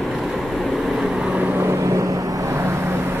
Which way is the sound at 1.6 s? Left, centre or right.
Right.